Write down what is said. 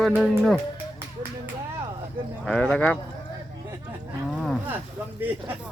หนึ่งนู่น ไปแล้วครับ